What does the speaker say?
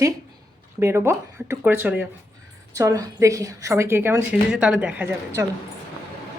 বেরোবো, টুক করে চলে যাবো। চলো দেখি সবাই কে কেমন সেজেছে, তাহলে দেখা যাবে। চলো।